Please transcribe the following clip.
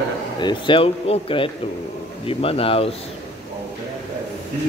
Esse é o concreto de Manaus.